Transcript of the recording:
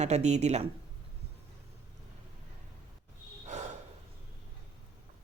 দিয়ে দিলাম।